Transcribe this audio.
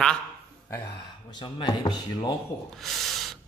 啥？哎呀，我想卖一批老货。